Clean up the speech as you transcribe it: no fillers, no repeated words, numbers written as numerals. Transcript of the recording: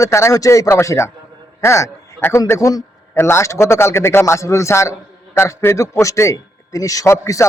তারাই হচ্ছে এই প্রবাসীরা। হ্যাঁ, এখন দেখুন, লাস্ট গতকালকে দেখলাম আসিফ নজরুল স্যার তার ফেসবুক পোস্টে তিনি সব কিছু।